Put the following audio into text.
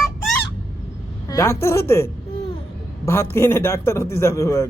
Doctor হতে? ভাত খেয়ে না ডাক্তার হতে যাবে ও।